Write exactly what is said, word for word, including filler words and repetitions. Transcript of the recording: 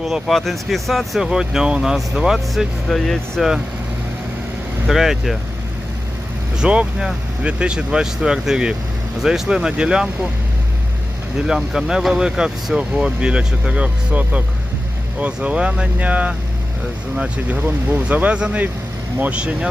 Лопатинський сад сьогодні у нас двадцять, здається, третє жовтня дві тисячі двадцять четвертий рік. Зайшли на ділянку. Ділянка невелика, всього біля чотирьох соток озеленення. Значить, ґрунт був завезений, мощення.